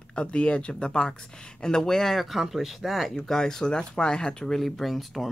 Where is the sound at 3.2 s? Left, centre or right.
Centre.